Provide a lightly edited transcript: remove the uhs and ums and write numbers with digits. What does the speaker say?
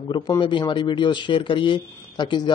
ग्रुपों में भी हमारी वीडियोस शेयर करिए ताकि।